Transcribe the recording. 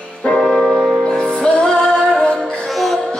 Over a cup.